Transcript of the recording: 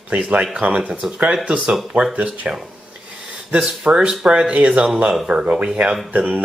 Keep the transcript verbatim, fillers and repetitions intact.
Please like, comment, and subscribe to support this channel. This first spread is on love, Virgo. We have the